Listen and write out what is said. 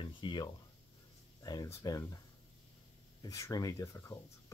And heal. And it's been extremely difficult.